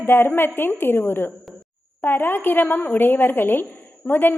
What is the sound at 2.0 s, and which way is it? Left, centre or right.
A woman's voice, left.